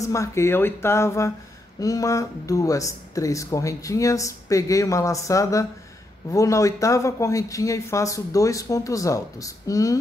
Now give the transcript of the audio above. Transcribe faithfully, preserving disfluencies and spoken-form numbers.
Marquei a oitava, uma, duas, três correntinhas, peguei uma laçada, vou na oitava correntinha e faço dois pontos altos. Um.